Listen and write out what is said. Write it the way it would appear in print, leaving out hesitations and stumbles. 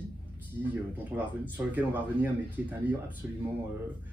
Sur lequel on va revenir, mais qui est un livre absolument